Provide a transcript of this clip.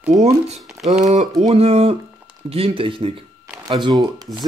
Und ohne Gentechnik. Also